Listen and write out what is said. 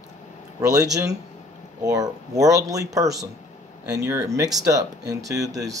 religion or worldly person, and you're mixed up into the